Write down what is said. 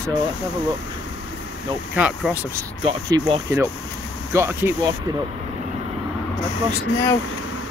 So let's have a look. Nope, can't cross. I've got to keep walking up. Got to keep walking up. Can I cross now?